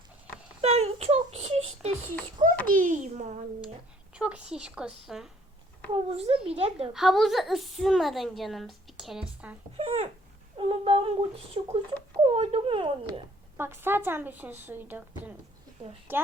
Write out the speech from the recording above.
Ben çok şişko değilim anne. Çok şişkosun. Havuzu bile dök. Havuzu ısırmadın canım bir kere sen. Ama ben bu küçük koydum anne. Bak zaten bütün suyu döktün. Dur.